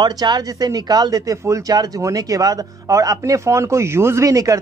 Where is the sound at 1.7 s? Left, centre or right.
Right.